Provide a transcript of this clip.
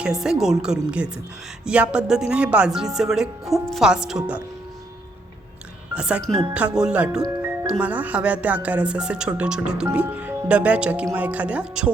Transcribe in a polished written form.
असे गोल करून घ्यायचे. या पद्धतीने हे बाजरीचे वडे खूप फास्ट होतात. असा एक मोठा गोल लाटून तुम्हाला हव्या त्या आकाराचे असे छोटे छोटे तुम्ही डब्याच्या किंवा एखाद्या.